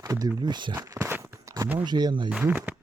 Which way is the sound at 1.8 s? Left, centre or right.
Right.